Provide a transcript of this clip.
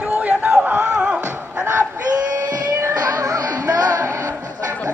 Do you no harm, and I feel nothing.